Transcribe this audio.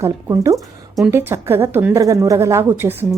కలుపుకుంటూ ఉంటే చక్కగా తొందరగా నురగలాగా వచ్చేస్తుంది.